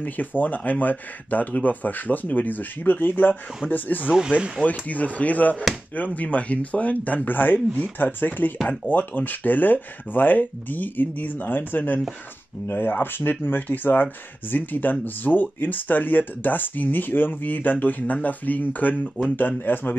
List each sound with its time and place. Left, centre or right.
0.0 s speech: left